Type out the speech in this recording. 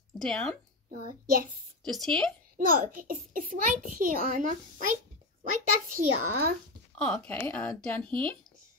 Down? No. Yes. Just here? No, it's right here, Anna. Right that's here. Oh, okay. Down here?